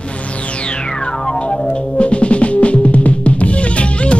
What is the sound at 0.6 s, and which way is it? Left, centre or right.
Music, left.